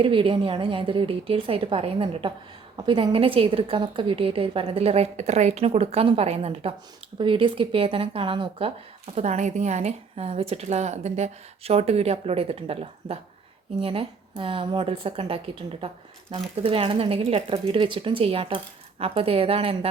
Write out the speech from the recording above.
ഒരു വീഡിയോ തന്നെയാണ്. ഞാൻ ഇതിൽ ഡീറ്റെയിൽസ് ആയിട്ട് പറയുന്നുണ്ട് കേട്ടോ. അപ്പോൾ ഇതെങ്ങനെ ചെയ്തെടുക്കാന്നൊക്കെ വീഡിയോ ആയിട്ട് പറയുന്നത്, ഇതിൽ എത്ര റേറ്റിന് കൊടുക്കാമെന്നും പറയുന്നുണ്ട് കേട്ടോ. അപ്പോൾ വീഡിയോ സ്കിപ്പ് ചെയ്യാതെ തന്നെ കാണാൻ നോക്കുക. അപ്പോൾ ഇതാണ് ഇത് ഞാൻ വെച്ചിട്ടുള്ള ഇതിന്റെ short video upload ചെയ്തിട്ടുണ്ടല്ലോ. ഇതാ ഇങ്ങനെ മോഡൽസൊക്കെ ഉണ്ടാക്കിയിട്ടുണ്ട് കേട്ടോ. നമുക്കിത് വേണമെന്നുണ്ടെങ്കിൽ ലെറ്റർ ബീഡ് വെച്ചിട്ടും ചെയ്യാം കേട്ടോ. അപ്പോൾ ഇത് ഏതാണ് എന്താണ്.